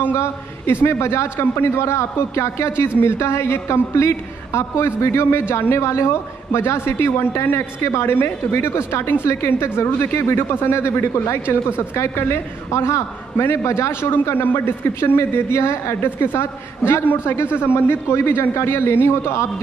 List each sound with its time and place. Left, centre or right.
0.1 s a man's voice: left
12.0 s a man's voice: left
13.4 s a woman's voice: left
14.3 s a man's voice: left